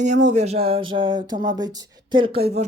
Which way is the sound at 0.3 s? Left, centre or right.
Right.